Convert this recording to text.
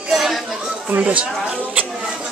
Good. Kom in bus.